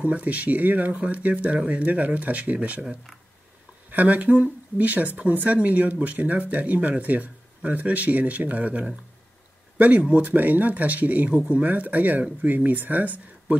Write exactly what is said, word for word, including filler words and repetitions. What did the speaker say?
حکومت شیعه قرار خواهد گرفت، در آینده قرار تشکیل بشود. همکنون بیش از پانصد میلیارد بشکه نفت در این مناطق مناطق شیعه نشین قرار دارند. ولی مطمئنا تشکیل این حکومت اگر روی میز هست با.